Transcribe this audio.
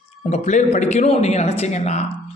உங்கள் பிள்ளைகள் படிக்கணும் நீங்கள் நினச்சிங்கன்னா.